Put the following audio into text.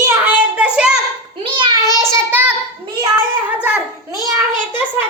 मी आहे दशक. मी आहे शतक. मी आहे हजार. मी आहे 10,000.